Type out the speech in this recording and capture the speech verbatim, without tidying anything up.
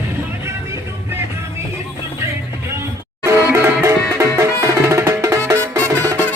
(no speech)